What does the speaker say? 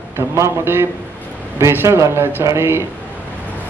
धम्मामध्ये भेसळ घालण्याचं आणि.